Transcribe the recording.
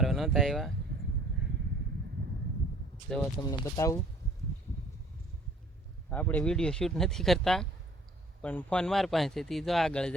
નહોતા આવ્યા. જો તમને બતાવું, આપણે વિડીયો શૂટ નથી કરતા, પણ ફોન માર પાસે જો આગળ.